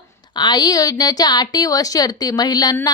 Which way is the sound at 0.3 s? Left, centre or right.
Left.